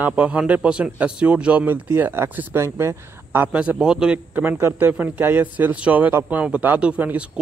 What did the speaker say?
यहाँ पर 100% assured job मिलती है एक्सिस बैंक में। आप में से बहुत लोग कमेंट करते हैं फ्रेंड क्या ये सेल्स जॉब है, तो आपको मैं बता दूं फ्रेंड कि।